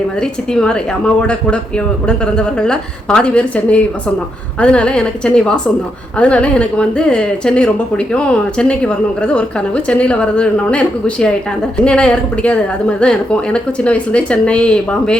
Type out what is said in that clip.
மாதிரி சித்திமார் அம்மாவோட கூட உடன் பிறந்தவர்களில் பாதி பேர் சென்னை வசம்தான். அதனால எனக்கு சென்னை வாசம் தான். அதனால எனக்கு வந்து சென்னை ரொம்ப பிடிக்கும். சென்னைக்கு வரணுங்கிறது ஒரு கனவு. சென்னையில் வர்றதுன்னொடனே எனக்கு குஷி ஆகிட்டேன். அந்த சென்னைனா யாருக்கும் பிடிக்காது, அது மாதிரி தான் எனக்கும் சின்ன வயசுலேருந்தே சென்னை, பாம்பே.